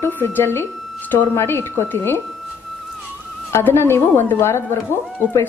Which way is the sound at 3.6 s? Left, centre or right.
Left.